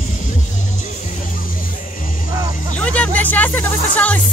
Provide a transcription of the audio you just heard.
Людям для щастя не вистачало.